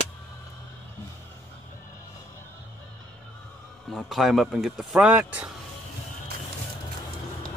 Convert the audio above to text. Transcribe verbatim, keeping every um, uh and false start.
I'll climb up and get the front.